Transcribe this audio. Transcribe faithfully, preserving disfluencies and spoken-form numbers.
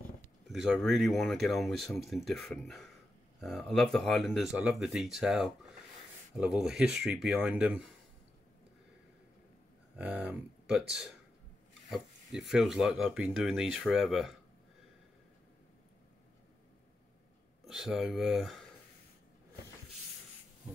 because I really want to get on with something different. Uh, I love the Highlanders, I love the detail, I love all the history behind them, um, but I've, it feels like I've been doing these forever. So uh, I'll